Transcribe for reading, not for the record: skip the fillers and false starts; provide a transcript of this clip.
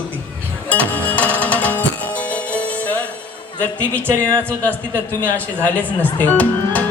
होती. सर, जर ती बिचारी नाचत असती तर तुम्ही असे झालेच नसते हो.